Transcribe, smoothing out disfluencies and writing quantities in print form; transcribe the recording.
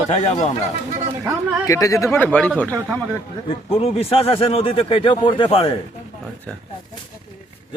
কোথায় যাবো আমরা? কেটে যেতে পারে বাড়ি ঘর? কোনো বিশ্বাস আছে, নদীতে কেটেও পড়তে পারে। আচ্ছা।